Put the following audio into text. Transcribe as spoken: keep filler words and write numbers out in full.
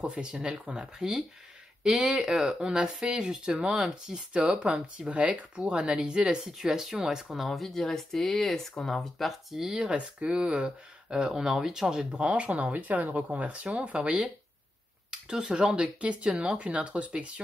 Professionnel qu'on a pris. Et euh, on a fait justement un petit stop, un petit break pour analyser la situation. Est-ce qu'on a envie d'y rester? Est-ce qu'on a envie de partir? Est-ce que euh, euh, on a envie de changer de branche? On a envie de faire une reconversion? Enfin, vous voyez, tout ce genre de questionnement qu'une introspection.